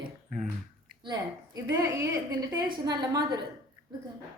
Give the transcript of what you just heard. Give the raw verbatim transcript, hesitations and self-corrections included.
ഉം. അല്ലേ? ഇത് ഈ ഇതിന്റെ ടേസ്റ്റ് നല്ല മധുരം. എടുക്ക്.